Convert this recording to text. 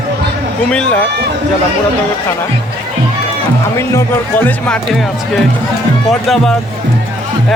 কুমিল্লা জেলা মুরাদনগর থানা আমিননগর কলেজ মাঠে আজকে ফরদাবাদ।